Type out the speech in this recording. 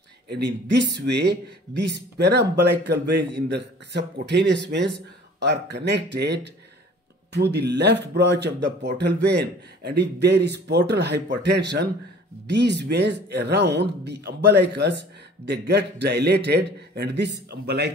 And in this way, these paraumbilical veins in the subcutaneous veins are connected to the left branch of the portal vein. And if there is portal hypertension, these veins around the umbilicus, they get dilated, and this